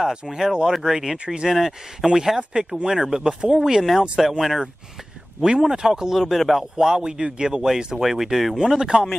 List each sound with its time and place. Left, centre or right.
0.1 s speech: centre
1.1 s a man's voice: right
1.5 s speech: centre; by 3.6 s right
3.6 s speech: centre
6.3 s speech: centre
6.8 s a man's voice: centre
7.6 s speech: centre
8.5 s speech: centre